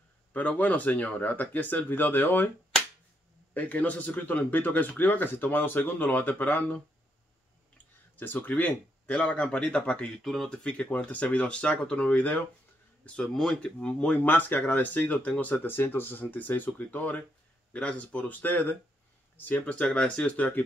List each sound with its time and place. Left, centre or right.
0.3 s speech: left
3.5 s speech: left
14.2 s speech: left